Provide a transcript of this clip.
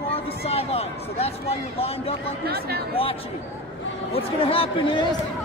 Are the sideline, so that's why you're lined up like this and you're watching. What's going to happen is